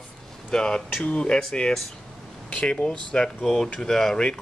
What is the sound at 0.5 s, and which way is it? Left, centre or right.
Speech, centre.